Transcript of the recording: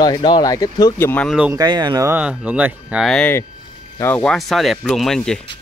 Rồi đo lại kích thước giùm anh luôn cái nữa Luận ơi. Đấy. Rồi, quá xá đẹp luôn mấy anh chị.